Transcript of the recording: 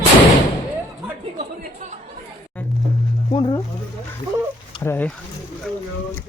कोण रे? अरे.